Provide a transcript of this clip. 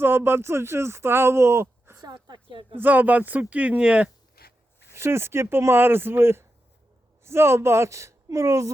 Zobacz, co się stało. Co takiego? Zobacz, cukinie. Wszystkie pomarzły. Zobacz, mróz.